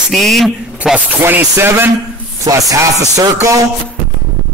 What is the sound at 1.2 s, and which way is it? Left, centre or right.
Speech, right.